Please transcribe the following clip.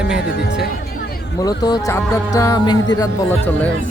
মেহেদি দিচ্ছে। মূলত চাঁদ রাতটা মেহেদি রাত বলা চলে।